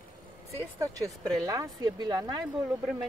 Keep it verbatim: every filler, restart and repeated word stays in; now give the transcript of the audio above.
Cesta čez prelaz je bila najbolj obremenjena.